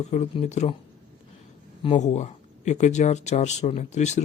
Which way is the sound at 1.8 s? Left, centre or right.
Left.